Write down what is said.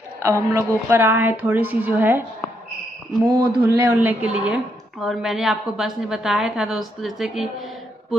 अब हम लोग ऊपर आए हैं थोड़ी सी जो है मुंह धुलने उलने के लिए। और मैंने आपको बस में बताया था दोस्तों, जैसे कि।